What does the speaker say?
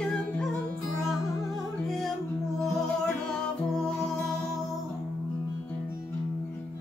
Him and crown him Lord of all.